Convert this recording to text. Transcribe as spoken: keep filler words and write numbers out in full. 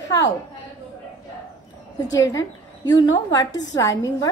How. So children, you know what is rhyming word?